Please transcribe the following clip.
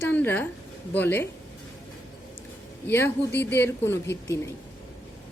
খ্রিস্টানরা বলে ইয়াহুদীদের কোনো ভিত্তি নাই।